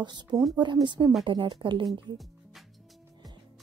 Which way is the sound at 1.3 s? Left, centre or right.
Right.